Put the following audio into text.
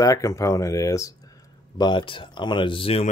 That component is, but I'm going to zoom